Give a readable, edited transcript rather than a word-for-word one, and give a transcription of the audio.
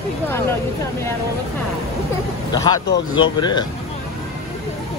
I know you tell me that all the time. The hot dogs is over there.